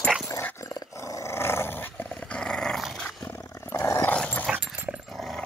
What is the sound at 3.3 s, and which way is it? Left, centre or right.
Roar, left.